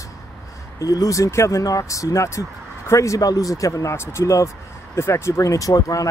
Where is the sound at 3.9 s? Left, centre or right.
Left.